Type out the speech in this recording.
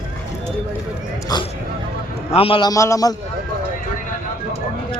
આમાલ આમાલ આમાલ.